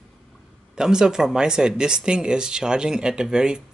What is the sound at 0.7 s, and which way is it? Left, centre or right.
Speech, centre.